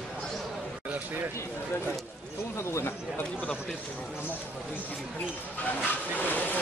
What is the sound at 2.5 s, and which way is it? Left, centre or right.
Chatter, left.